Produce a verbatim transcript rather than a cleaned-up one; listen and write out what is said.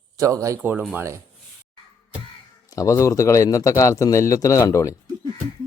ചോകായിക്കോളും മാളെ. അപ്പോൾ സുഹൃത്തുക്കളെ, ഇന്നത്തെ കാലത്ത് നെല്ലുത്തണ കണ്ടോളി.